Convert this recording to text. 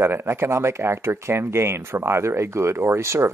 That an economic actor can gain from either a good or a service.